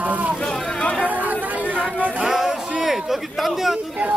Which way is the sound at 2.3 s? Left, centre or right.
Centre.